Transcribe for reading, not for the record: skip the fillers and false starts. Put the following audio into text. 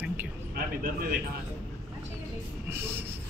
Thank you. Ma'am, इधर नहीं देखा.